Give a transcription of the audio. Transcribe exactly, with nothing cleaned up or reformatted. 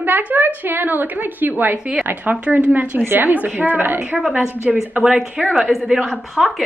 Back to our channel. Look at my cute wifey. I talked her into matching jammies with me today. I don't care about matching jammies. What I care about is that they don't have pockets.